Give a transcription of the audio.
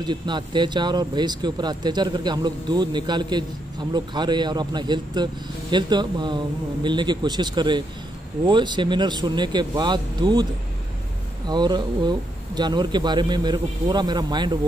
जितना अत्याचार और भैंस के ऊपर अत्याचार करके हम लोग दूध निकाल के हम लोग खा रहे हैं और अपना हेल्थ मिलने की कोशिश कर रहे हैं। वो सेमिनार सुनने के बाद दूध और वो जानवर के बारे में मेरे को पूरा मेरा माइंड।